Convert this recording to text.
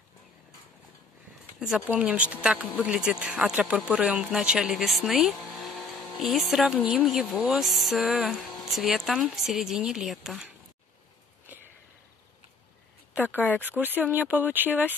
Запомним, что так выглядит атропурпуреум в начале весны, и сравним его с цветом в середине лета. Такая экскурсия у меня получилась.